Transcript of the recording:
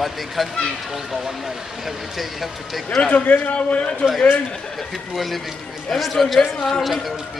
But they can't do it over one night. You have to take time. Like the people who are living in these structures in future, they will be.